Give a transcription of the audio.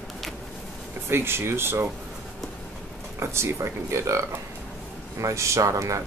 Fake shoes, so let's see if I can get a nice shot on that.